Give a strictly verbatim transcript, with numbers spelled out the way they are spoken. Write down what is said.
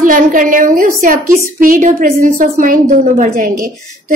Learn करने होंगे, उससे आपकी स्पीड और presence of mind दोनों बढ़ जाएंगे। तो।